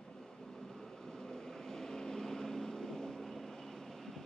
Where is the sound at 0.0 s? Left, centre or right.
Centre.